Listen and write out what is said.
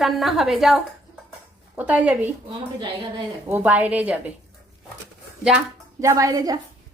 রান্না হবে, যাও। কোথায় যাবি? ও আমাকে জায়গা দেয়। ও বাইরে যাবে, যা যা বাইরে যা।